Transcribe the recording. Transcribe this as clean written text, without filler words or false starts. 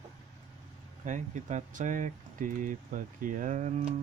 Oke, kita cek di bagian